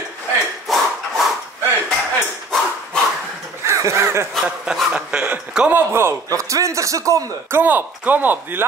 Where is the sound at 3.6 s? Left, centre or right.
Right.